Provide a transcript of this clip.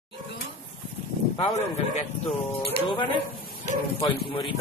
Paolo è un galghetto giovane, un po' intimorito.